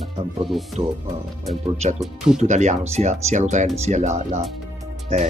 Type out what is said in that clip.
È un prodotto, è un progetto tutto italiano, sia l'hotel sia la,